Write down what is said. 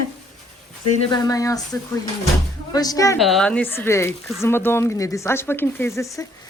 Zeynep'e hemen yastığı koyayım ben. Hoş geldin. Annesi Bey, kızıma doğum günü hediyesi. Aç bakayım teyzesi.